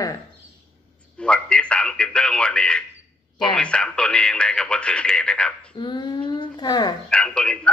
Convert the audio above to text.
งวดที่ 30 เด้องวดนี้ บ่มีสามตัวนี้ยังไงก็บ่ถืกเลขนะครับ ค่ะ สามตัวนี้